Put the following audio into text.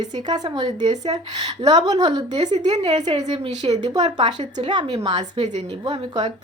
দিয়েছি, কাঁচামরিচ দিয়েছি আর লবণ হলুদ দিয়েছি, দিয়ে নেড়ে চেড়ে যে মিশিয়ে দিব। আর পাশের চুলে আমি মাছ ভেজে নিব। আমি কয়েক